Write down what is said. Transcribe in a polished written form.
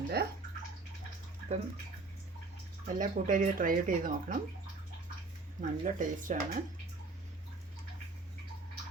അപ്പം എല്ലാ കൂട്ടുകാരും ഇത് ട്രൈ ഔട്ട് ചെയ്ത് നോക്കണം. നല്ല ടേസ്റ്റാണ്.